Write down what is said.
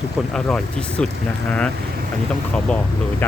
ทุกคนอร่อยที่สุดนะฮะ อันนี้ต้องขอบอกเลย